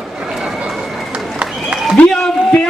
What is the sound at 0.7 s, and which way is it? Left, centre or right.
Run, centre.